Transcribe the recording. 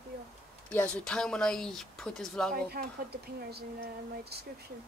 Yeah, so time when I put this vlog up. I can't put the pingers in my description.